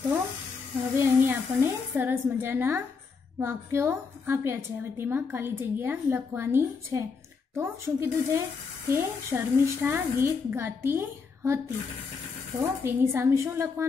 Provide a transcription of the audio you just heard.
તો હવે અહીં આપણને સરસ મજાના વાક્યો આપ્યા છે. હવે તેમાં ખાલી જગ્યા લખવાની છે. તો શું કીધું છે કે શર્મિષ્ઠા ગીત ગાતી હતી, તો તેની સામે શું લખવાનું?